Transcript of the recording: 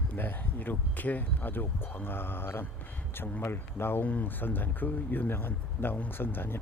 네, 이렇게 아주 광활한 정말 나옹선사님, 그 유명한 나옹선사님.